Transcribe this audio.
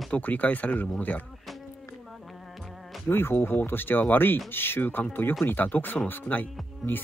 と繰り返されるものである。良い方法としては、悪い習慣とよく似た毒素の少ない偽